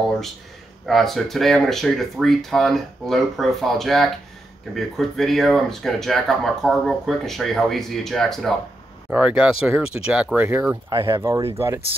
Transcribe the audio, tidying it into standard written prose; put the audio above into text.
So today I'm going to show you the 3-ton low profile jack. It's going to be a quick video. I'm just going to jack up my car real quick and show you how easy it jacks it up. All right guys, so here's the jack right here. I have already got it.